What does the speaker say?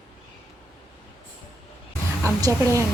आमच्याकडे.